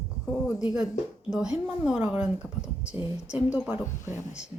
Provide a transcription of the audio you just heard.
그거 네가 너 햄만 넣으라 그러니까 맛없지. 잼도 바르고 그래야 맛있는.